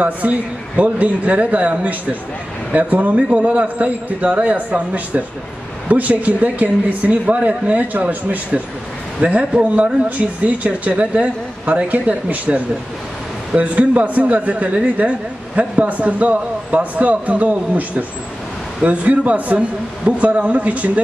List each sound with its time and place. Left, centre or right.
0.0 s a woman's voice: right
9.2 s a woman's voice: right
10.0 s a woman's voice: right